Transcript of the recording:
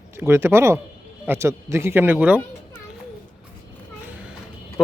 ঘুরাতে পারো? আচ্ছা, দেখি কেমনে ঘুরাও।